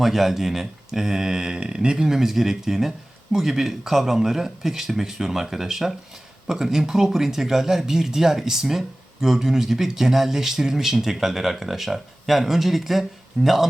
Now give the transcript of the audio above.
Geldiğini, ne bilmemiz gerektiğini, bu gibi kavramları pekiştirmek istiyorum arkadaşlar. Bakın, improper integraller bir diğer ismi gördüğünüz gibi genelleştirilmiş integraller arkadaşlar. Yani öncelikle ne